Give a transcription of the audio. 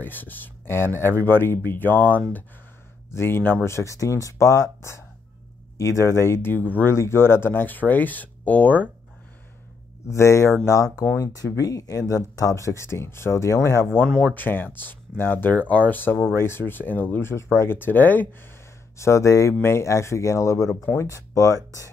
Races. And everybody beyond the number 16 spot, either they do really good at the next race or they are not going to be in the top 16. So they only have one more chance. Now, there are several racers in the losers bracket today, so they may actually gain a little bit of points, but